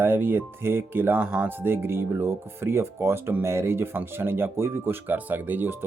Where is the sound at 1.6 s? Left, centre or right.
Right.